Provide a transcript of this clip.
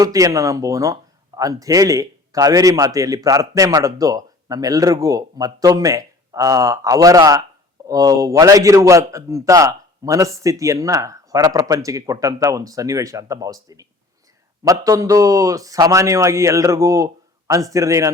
ಪ್ರಕೃತಿಯನ್ನು ನಂಬುವನು ಅಂಥೇಳಿ ಕಾವೇರಿ ಮಾತೆಯಲ್ಲಿ ಪ್ರಾರ್ಥನೆ ಮಾಡೋದು ನಮ್ಮೆಲ್ಲರಿಗೂ ಮತ್ತೊಮ್ಮೆ ಅವರ ಒಳಗಿರುವಂಥ ಮನಸ್ಥಿತಿಯನ್ನ ಹೊರ ಪ್ರಪಂಚಕ್ಕೆ ಕೊಟ್ಟಂತ ಒಂದು ಸನ್ನಿವೇಶ ಅಂತ ಭಾವಿಸ್ತೀನಿ. ಮತ್ತೊಂದು ಸಾಮಾನ್ಯವಾಗಿ ಎಲ್ರಿಗೂ ಅನಿಸ್ತಿರೋದೇನಂದ್ರೆ.